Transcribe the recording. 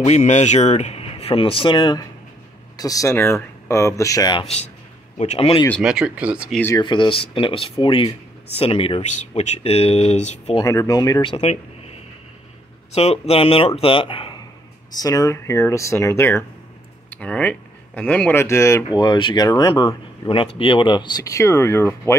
We measured from the center to center of the shafts, which I'm going to use metric because it's easier for this, and it was 40 centimeters, which is 400 millimeters, I think. So then I marked that center here to center there. All right. And then what I did was, you got to remember, you're going to have to be able to secure your white